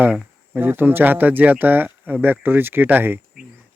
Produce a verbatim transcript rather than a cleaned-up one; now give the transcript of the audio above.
म्हणजे तुमच्या हातात जे आता बॅक्टोरिच किट आहे.